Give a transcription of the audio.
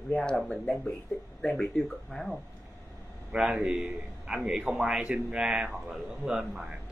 Ra là mình đang bị tiêu cực hóa không? Ra thì anh nghĩ không ai sinh ra hoặc là lớn lên mà.